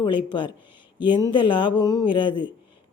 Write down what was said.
உழைப்பார். எந்த லாபமும் இராது.